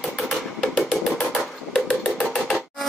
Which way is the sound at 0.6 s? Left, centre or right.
Centre.